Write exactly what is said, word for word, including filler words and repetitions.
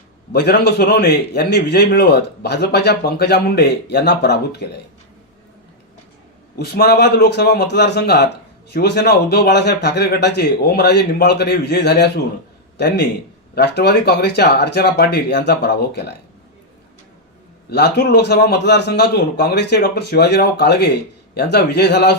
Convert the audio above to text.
बजरंग सोनवणे यांनी विजय मिळवत भाजपाच्या पंकजा मुंडे यांना पराभूत केलंय. उस्मानाबाद लोकसभा मतदारसंघात शिवसेना उद्धव बाळासाहेब ठाकरे गटाचे ओमराजे निंबाळकर हे विजयी झाले असून त्यांनी राष्ट्रवादी काँग्रेसच्या अर्चना पाटील यांचा पराभव केला आहे. लातूर लोकसभा मतदारसंघातून काँग्रेसचे डॉक्टर शिवाजीराव काळगे यांचा विजय झाला.